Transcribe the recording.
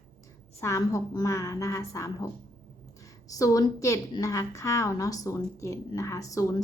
36มานะคะ36 07นะคะข้าวเนาะ07นะคะ0